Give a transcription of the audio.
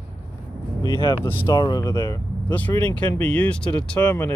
We have the star over there. This reading can be used to determine